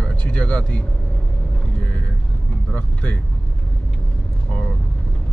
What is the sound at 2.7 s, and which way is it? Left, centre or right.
Speech, left.